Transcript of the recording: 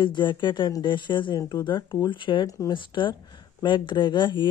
Jacket and dashes into the tool shed. Mr. McGregor, he.